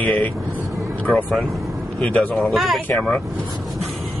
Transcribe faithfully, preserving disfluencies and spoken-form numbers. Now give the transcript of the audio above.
A girlfriend who doesn't want to look at the camera.